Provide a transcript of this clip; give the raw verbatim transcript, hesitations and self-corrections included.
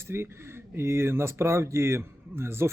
І насправді з.